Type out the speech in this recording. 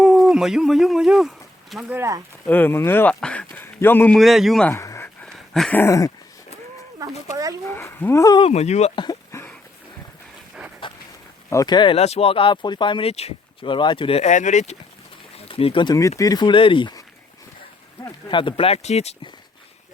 Maqyur, maqyur, maqyur. Maqngeur laf. Maqngeur-a. Yawmuiq muiq nae yur ma. Maqyur-a. Okay, let's walk up 45 minutes to arrive to the end village. We're going to meet beautiful lady. Have the black teeth.